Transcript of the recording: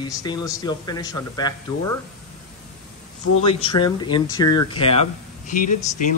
Stainless steel finish on the back door, fully trimmed interior cab, heated stainless.